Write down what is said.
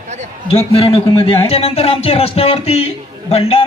ज्योत मिरवणुकीमध्ये आहे. त्यानंतर आमच्या रस्त्यावरती भंडार.